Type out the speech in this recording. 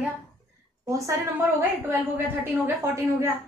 बहुत सारे नंबर हो गए, 12 हो गया, 13 हो गया, 14 हो गया।